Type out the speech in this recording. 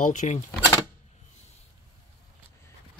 Mulching.